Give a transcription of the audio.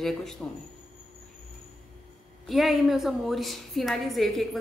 Já é costume. E aí, meus amores, finalizei. O que que